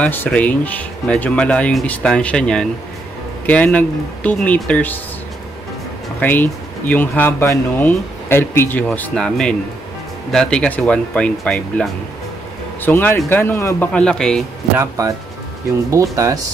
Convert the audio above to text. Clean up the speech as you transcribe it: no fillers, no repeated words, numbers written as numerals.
Gas range, medyo malayo yung distansya niyan. Kaya nag 2 meters, okay, yung haba nung LPG hose namin. Dati kasi 1.5 lang. So nga, gaano nga ba kalaki dapat yung butas?